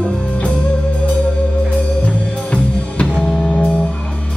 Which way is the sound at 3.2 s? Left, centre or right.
Left.